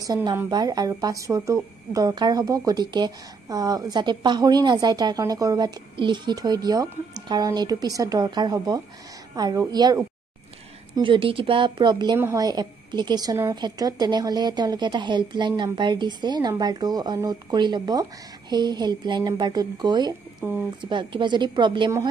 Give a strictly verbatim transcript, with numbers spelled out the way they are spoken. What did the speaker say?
Number আৰু পাছৱৰ্ডটো দৰকাৰ হ'ব, গতিকে যাতে পাহৰি নাযায় তাৰ কাৰণে ক'ৰবাত লিখি থৈ দিয়ক, কাৰণ এইটো পিছত দৰকাৰ হ'ব। আৰু ইয়াৰ যদি কিবা প্ৰব্লেম হয় এপ্লিকেশ্যনৰ ক্ষেত্ৰত, তেনেহ'লে তেওঁলোকে এটা হেল্পলাইন নাম্বাৰ দিছে, নাম্বাৰটো নোট কৰি ল'ব। সেই হেল্পলাইন নাম্বাৰটোত গৈ কিবা কিবা যদি প্ৰব্লেম হয়।